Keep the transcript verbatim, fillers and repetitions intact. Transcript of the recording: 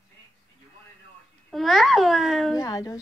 Mama. Yeah, those.